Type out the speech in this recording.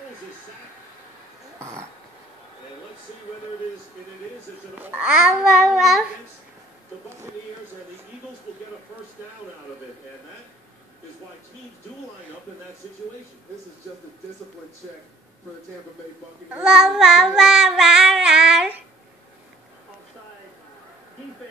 Is sacked. And let's see whether it is, and it is, it's an offside against the Buccaneers, and the Eagles will get a first down out of it. And that is why teams do line up in that situation. This is just a discipline check for the Tampa Bay Buccaneers. Offside defense.